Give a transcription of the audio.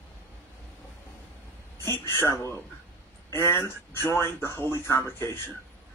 Keep Shavuot and join the Holy Convocation.